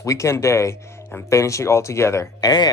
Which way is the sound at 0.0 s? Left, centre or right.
Left.